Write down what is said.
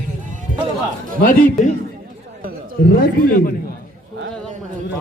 Mathi Raghu.